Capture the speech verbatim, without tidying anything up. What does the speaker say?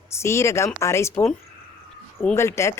சீரகம் அரை ஸ்பூன். உங்கள்கிட்ட.